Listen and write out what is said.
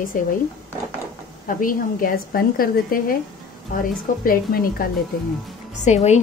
सेवई। अभी हम गैस बंद कर देते हैं और इसको प्लेट में निकाल लेते हैं। सेवई।